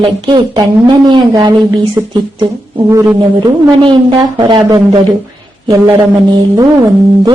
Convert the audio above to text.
ಬೆಳಗ್ಗೆ ತಣ್ಣನೆಯ ಗಾಳಿ ಬೀಸುತ್ತಿತ್ತು. ಊರಿನವರು ಮನೆಯಿಂದ ಹೊರ ಬಂದರು. ಎಲ್ಲರ ಮನೆಯಲ್ಲೂ ಒಂದೇ.